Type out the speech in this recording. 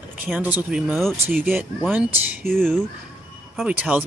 Candles with remote. So you get 1, 2, probably tells.